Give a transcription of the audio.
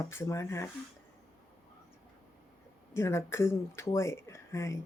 กับสมาร์ทฮาร์ท อย่างละครึ่งถ้วยให้